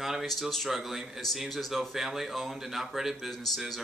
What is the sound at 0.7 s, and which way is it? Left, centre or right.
Speech, centre.